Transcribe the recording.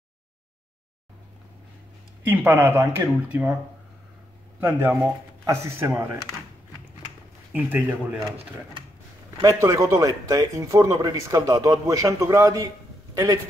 Impanata anche l'ultima, la andiamo a sistemare in teglia con le altre. Metto le cotolette in forno preriscaldato a 200 gradi e le